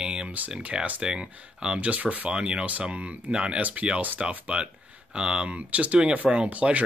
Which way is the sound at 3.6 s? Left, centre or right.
Right.